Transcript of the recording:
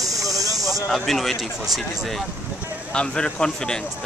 I've been waiting for see this day. I'm very confident.